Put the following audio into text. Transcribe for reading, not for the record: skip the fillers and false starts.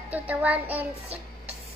2006.